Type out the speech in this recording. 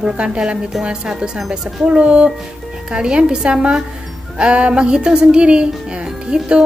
Dalam hitungan 1 sampai 10 ya, kalian bisa menghitung sendiri ya, dihitung.